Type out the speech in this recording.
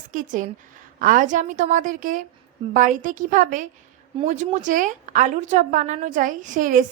Kitchen. আজ আমি তোমাদেরকে বাড়িতে কিভাবে মুচমুচে আলুর চপ বানানো যায় সেই।